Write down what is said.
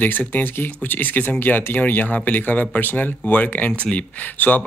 देख सकते हैं इसकी कुछ इस किस्म की आती है और यहाँ पे लिखा हुआ है personal work and sleep. So आप।